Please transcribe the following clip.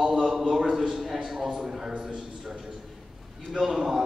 All low resolution and also in high resolution structures. You build a model.